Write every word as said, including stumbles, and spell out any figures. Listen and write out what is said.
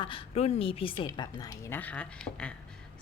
รุ่นนี้พิเศษแบบไหนนะคะอ่ะ